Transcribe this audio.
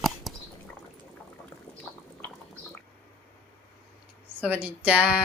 สวัสดีจ้า